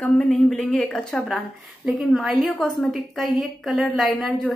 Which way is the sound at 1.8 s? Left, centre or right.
Centre.